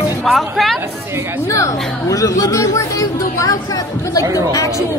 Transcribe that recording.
Wild crabs? No. Was it But they were the wild crab, but like the actual